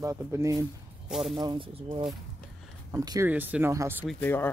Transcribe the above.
About the Benin watermelons as well. I'm curious to know how sweet they are.